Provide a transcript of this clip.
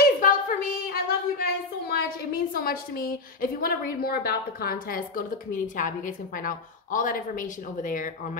Please vote for me. I love you guys so much. It means so much to me. If you want to read more about the contest, go to the community tab. You guys can find out all that information over there on my